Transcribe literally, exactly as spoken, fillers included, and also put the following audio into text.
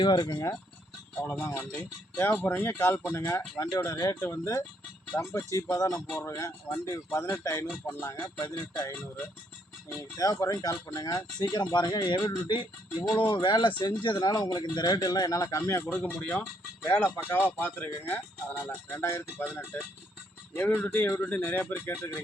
தெளிவாக இருக்குங்க. அவ்வளோதான் வண்டி. தேவைப்படுறவங்க கால் பண்ணுங்கள். வண்டியோட ரேட்டு வந்து ரொம்ப சீப்பாக தான் நான் போடுறேங்க. வண்டி பதினெட்டு ஐநூறு பண்ணலாங்க. பதினெட்டு ஐநூறு. நீங்கள் தேவைப்படுறவங்க கால் பண்ணுங்கள். சீக்கிரம் பாருங்கள். ஹெவி டியூட்டி இவ்வளோ வேலை செஞ்சதுனால உங்களுக்கு இந்த ரேட்டு எல்லாம் என்னால் கம்மியாக கொடுக்க முடியும். வேலை பக்காவாக பார்த்துருக்குங்க. அதனால் ரெண்டாயிரத்தி பதினெட்டு heavy duty heavy duty நிறையா பேர் கேட்டுருக்கிறீங்க.